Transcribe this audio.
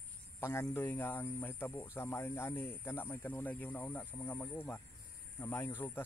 Pangandoy nga ang mahitabo sa maayong ani kana may kanunay gihuna-huna sa mga mag-uma nga maayong resulta.